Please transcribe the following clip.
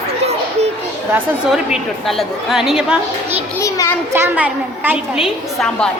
ரசம் சோறு பீட்ரூட் நல்லது. நீங்கப்பா? Idli ma'am, sambar ma'am. Idli sambar.